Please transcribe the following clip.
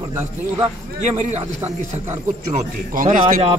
बर्दाश्त नहीं होगा। ये मेरी राजस्थान की सरकार को चुनौती है। कांग्रेस के।